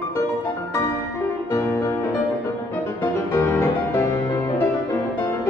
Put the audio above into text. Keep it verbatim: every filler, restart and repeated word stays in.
(no speech)